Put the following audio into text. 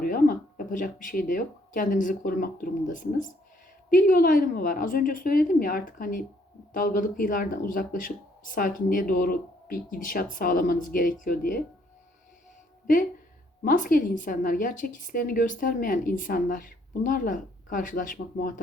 Ama yapacak bir şey de yok. Kendinizi korumak durumundasınız. Bir yol ayrımı var. Az önce söyledim ya, artık hani dalgalı kıyılardan uzaklaşıp sakinliğe doğru bir gidişat sağlamanız gerekiyor diye. Ve maskeli insanlar, gerçek hislerini göstermeyen insanlar, bunlarla karşılaşmak, muhatap.